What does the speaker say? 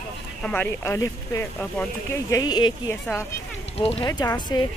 हमारी लिफ्ट पे पहुंच चुके हैं। यही एक ही ऐसा वो है जहाँ से।